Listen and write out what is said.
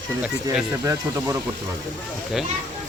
ফিতে আছে ভাইয়া, ছোট বড় করতে পারবেন। ওকে।